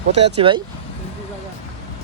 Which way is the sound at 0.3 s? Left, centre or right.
Centre.